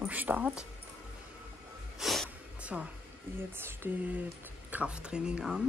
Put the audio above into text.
Am Start. So, jetzt steht Krafttraining an.